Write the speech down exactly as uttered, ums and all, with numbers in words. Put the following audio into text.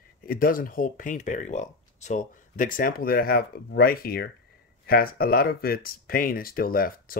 it doesn't hold paint very well. So the example that I have right here has a lot of its paint is still left. So